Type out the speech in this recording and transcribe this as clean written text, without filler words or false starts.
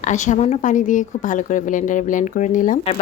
আর সামান্য পানি দিয়ে খুব ভালো করে ব্লেন্ডারে ব্লেন্ড করে নিলাম। আর